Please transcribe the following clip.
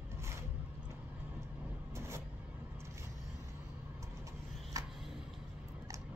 (no speech)